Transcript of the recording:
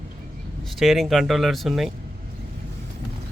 Steering controllers ఉన్నాయి.